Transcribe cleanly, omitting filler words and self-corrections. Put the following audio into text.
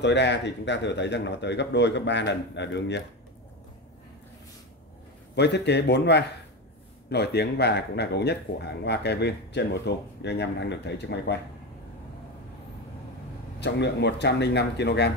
Tối đa thì chúng ta thừa thấy rằng nó tới gấp đôi, gấp 3 lần là đương nhiên. Với thiết kế 4 loa nổi tiếng và cũng là gấu nhất của hãng loa Kevin trên một thùng như anh em đang được thấy trước máy quay. Trọng lượng 105 kg.